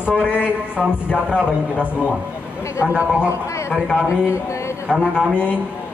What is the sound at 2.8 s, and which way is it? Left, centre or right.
Speech, right.